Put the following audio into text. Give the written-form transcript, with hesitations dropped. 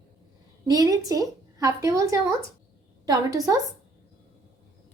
দিয়ে দিচ্ছি half table চামচ টমেটো সস।